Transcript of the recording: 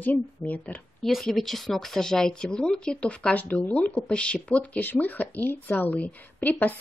1 метр. Если вы чеснок сажаете в лунки, то в каждую лунку по щепотке жмыха и золы. При